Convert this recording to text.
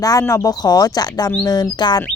ด้านนบขจะดำเนินการ